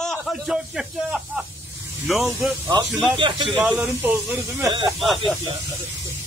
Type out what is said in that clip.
Çok kötü. Ne oldu? Çınarların tozları değil mi? Evet, mahvetti ya.